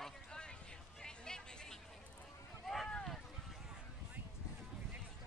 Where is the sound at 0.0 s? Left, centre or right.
Centre.